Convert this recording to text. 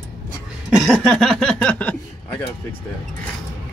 I gotta fix that.